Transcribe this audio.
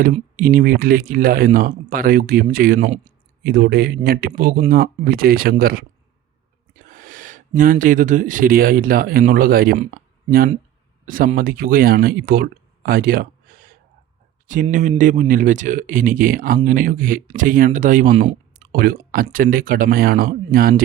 ഇനി വീട്ടിലേക്കില്ല എന്ന് പറയുകയും ചെയ്യുന്നു. ഇതോടെ ഞെട്ടിപ്പോകുന്ന വിജയശങ്കർ, ഞാൻ ചെയ്തത് ശരിയായില്ല എന്നുള്ള കാര്യം ഞാൻ സമ്മതിക്കുകയാണ് ഇപ്പോൾ ആര്യ. ചിന്നുവിന്റെ മുന്നിൽ വെച്ച് എനിക്ക് അങ്ങനെയൊക്കെ ചെയ്യേണ്ടതായി വന്നു. ഒരു അച്ഛന്റെ കടമയാണ് ഞാൻ.